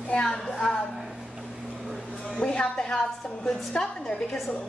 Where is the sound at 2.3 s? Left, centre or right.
Centre.